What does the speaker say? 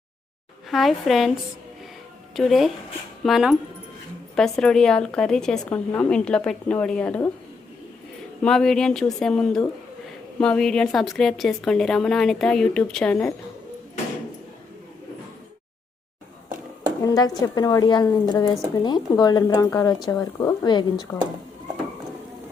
Hi friends, today మనం పెసరొడియాలు curry చేసుకుంటున్నాం. ఇంట్లో పెట్టిన వడియాలు. మా వీడియోని చూసే ముందు మా వీడియోని సబ్స్క్రైబ్ చేసుకోండి, రమణ అనిత యూట్యూబ్ ఛానల్. ఇందాక చెప్పిన వడియాలను ఇందులో వేసుకుని golden brown colour వచ్చే వరకు వేగించుకోవాలి.